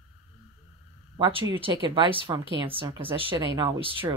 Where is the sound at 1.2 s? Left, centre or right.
Right.